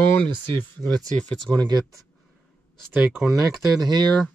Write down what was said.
Let's see if it's gonna stay connected here.